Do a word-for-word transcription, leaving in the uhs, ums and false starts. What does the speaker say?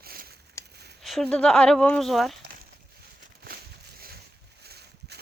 Şurada da arabamız var.